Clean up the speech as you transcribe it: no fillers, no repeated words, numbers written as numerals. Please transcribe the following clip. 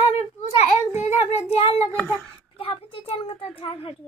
हमें पूरा एक दिन हमरा ध्यान लगे था, फिर हाफिज चल तो ध्यान हट गया।